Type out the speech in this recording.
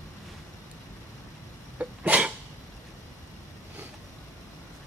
(no speech)